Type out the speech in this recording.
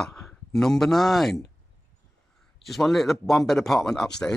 Number 9. Just one little one bed apartment upstairs.